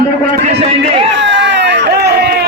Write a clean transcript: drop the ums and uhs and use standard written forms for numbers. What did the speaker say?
అందరూ కూడా చేసేయండి.